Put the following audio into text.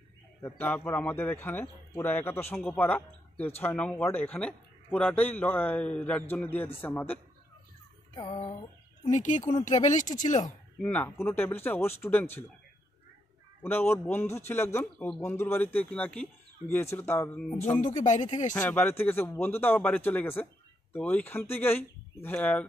তারপর আমাদের এখানে পুরা একাত্তর সংঘ পাড়া, যে 6 নং ওয়ার্ড, এখানে পুরাটাই রেড জোনে দিয়ে দিচ্ছে আমাদের। তো উনি কি কোনো ট্রাভেলিস্ট ছিল? না, কোনো ট্রাভেলিস্ট না, ওর স্টুডেন্ট ছিল। ওনার ওর বন্ধু ছিল একজন, ওর বন্ধুর বাড়িতে নাকি গিয়েছিল। তার বন্ধুকে বাইরে থেকে এসেছে? হ্যাঁ, বাইরে থেকে এসে, বন্ধু তো আবার বাড়ি চলে গেছে। তো ওইখান থেকেই হ্যাঁ।